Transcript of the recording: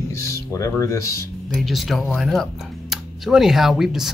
Whatever this... They just don't line up. So anyhow, we've decided.